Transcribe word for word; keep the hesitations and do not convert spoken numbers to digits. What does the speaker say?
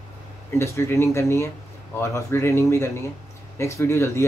Industrial training करनी है और हॉस्पिटल ट्रेनिंग भी करनी है। नेक्स्ट वीडियो जल्दी।